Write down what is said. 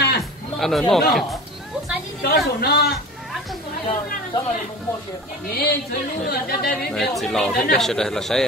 Ăn nó ngon. Txiv laus thiab peb sawv daws los saib.